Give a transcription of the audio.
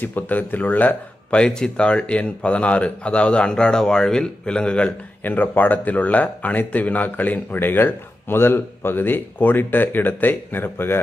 புத்தகத்தில் உள்ள பயிற்சி தாள் எண் 16, அதாவது அன்றாட வாழ்வில் விலங்குகள் என்ற பாடத்தில் உள்ள அனைத்து வினாக்களின் விடைகள். முதல் பகுதி, கோடிட்ட இடத்தை நிரப்புக.